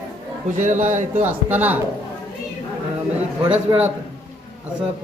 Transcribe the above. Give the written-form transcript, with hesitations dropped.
पूजेला इथं असताना म्हणजे थोड्याच वेळात असं.